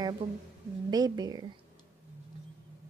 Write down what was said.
Verbo beber.